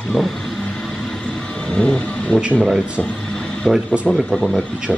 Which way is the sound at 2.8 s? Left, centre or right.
Centre.